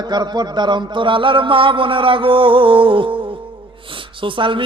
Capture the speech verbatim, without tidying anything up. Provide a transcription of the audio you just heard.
এলাকার পর্দার অন্তরালার মা বোনেরা গো, সোশ্যাল।